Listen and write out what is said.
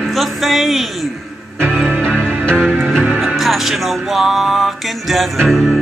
The Fane, a passion, a walk endeavor.